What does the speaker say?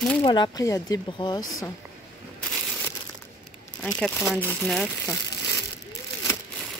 Donc voilà, après il y a des brosses. 1,99.